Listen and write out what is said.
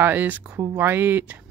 That is quite